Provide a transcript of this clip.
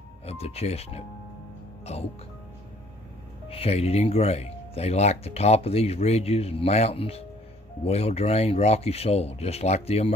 Of the chestnut oak, shaded in gray. They like the top of these ridges and mountains, well-drained rocky soil, just like the